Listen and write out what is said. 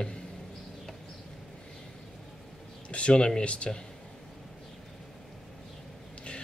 Все на месте.